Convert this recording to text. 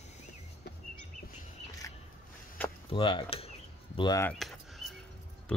Black, black.